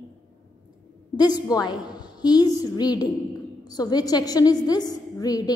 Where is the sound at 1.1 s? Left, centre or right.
Centre.